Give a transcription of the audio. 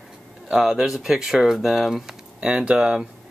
There's a picture of them, and